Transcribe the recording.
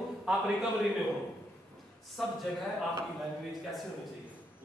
आप रिकवरी में हो, सब जगह आपकी लैंग्वेज कैसी होनी चाहिए?